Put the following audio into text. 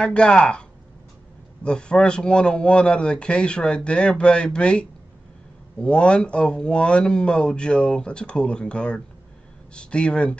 The first 1-on-1 out of the case right there, baby. 1 of 1 mojo. That's a cool looking card. Steven.